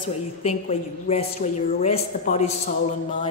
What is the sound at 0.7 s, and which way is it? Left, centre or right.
A woman's voice, left.